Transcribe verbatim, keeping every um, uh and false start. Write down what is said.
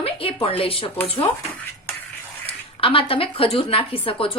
તમે એ પણ લઈ શકો છો. આમાં તમે ખજૂર નાખી શકો છો.